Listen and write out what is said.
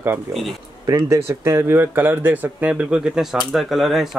काम किया हुआ। प्रिंट देख सकते हैं व्यूअर, कलर देख सकते हैं, बिल्कुल कितने शानदार कलर हैं।